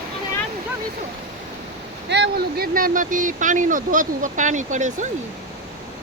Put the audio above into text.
અને આમ જો વિશુ, એ ઓલું ગિરનારમાંથી પાણીનો ધોધ ઉપર પાણી પડે છે ઈ.